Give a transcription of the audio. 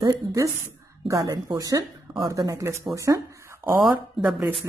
this garland portion or the necklace portion or the bracelet.